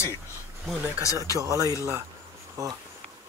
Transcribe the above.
Mano, é a casa aqui, ó. Olha ele lá. Ó.